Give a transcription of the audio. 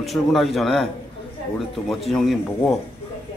출근하기 전에 우리 또 멋진 형님 보고.